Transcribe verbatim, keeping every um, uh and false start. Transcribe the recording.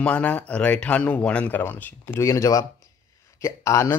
ઉમાના રહેઠાણનું વર્ણન કરવાનું છે. તો જોઈએ એનો જવાબ કે આનંદ.